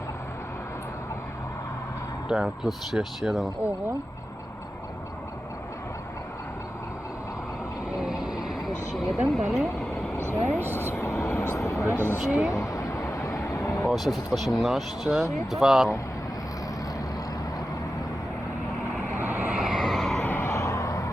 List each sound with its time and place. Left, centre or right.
2.3 s speech: centre
7.9 s vehicle: centre
9.5 s speech: centre
10.2 s vehicle: right
10.9 s vehicle: left
11.9 s speech: right
12.3 s speech: centre
12.5 s vehicle: left
13.9 s speech: centre
19.2 s vehicle: right
19.5 s vehicle: centre
20.2 s vehicle: left